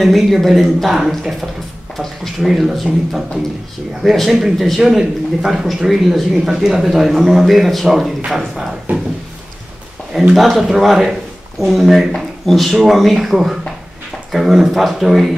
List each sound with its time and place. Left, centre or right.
0.0 s a man's voice: centre
2.4 s a man's voice: centre
8.9 s speech: right
10.3 s a man's voice: centre